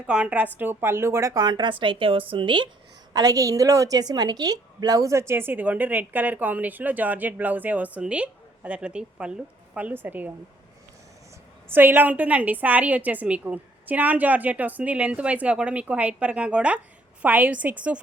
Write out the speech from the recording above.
Contrast, పళ్ళు కూడా contrast అయితే వస్తుంది. అలాగే ఇందులో వచ్చేసి మనకి బ్లౌజ్ వచ్చేసి ఇదిగోండి, రెడ్ కలర్ కాంబినేషన్లో జార్జెట్ బ్లౌజే వస్తుంది. అది అట్లా పళ్ళు సరిగా ఉంది. సో ఇలా ఉంటుందండి శారీ వచ్చేసి మీకు చినాన్ జార్జెట్ వస్తుంది. లెంత్ వైజ్గా కూడా మీకు హైట్ పరంగా కూడా 5'6".